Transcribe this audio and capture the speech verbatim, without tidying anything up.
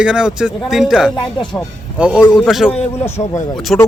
এখানে হচ্ছে তিনটা। লাইনটা সব। ও- ওই ওই পাশে এগুলো সব হয় ভাই। ছোট।